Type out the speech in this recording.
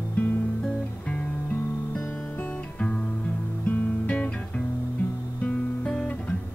(no speech)